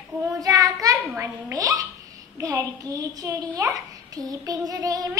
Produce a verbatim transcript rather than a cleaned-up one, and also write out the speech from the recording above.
कूं जाकर वन में, घर की चिड़िया थी पिंजरे में।